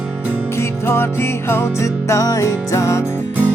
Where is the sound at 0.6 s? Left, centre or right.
Left.